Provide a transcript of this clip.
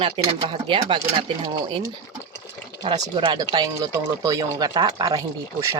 Natin ng bahagya bago natin hanguin. Para sigurado tayong lutong-luto yung gata para hindi po siya.